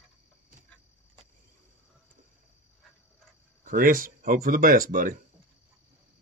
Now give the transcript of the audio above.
Chris, hope for the best, buddy.